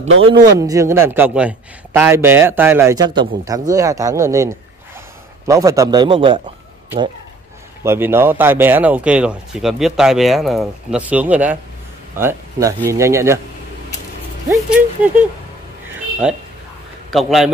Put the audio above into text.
Lỗi luôn riêng cái đàn cộc này, tai bé, tai này chắc tầm khoảng tháng rưỡi 2 tháng rồi nên nó phải tầm đấy mọi người ạ. Đấy. Bởi vì nó tai bé là ok rồi, chỉ cần biết tai bé là nó sướng rồi đã. Đấy, này nhìn nhanh nhẹn chưa. Đấy. Cộc này.